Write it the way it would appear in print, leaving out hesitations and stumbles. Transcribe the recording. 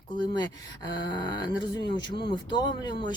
Коли ми не розуміємо, чому ми втомлюємося.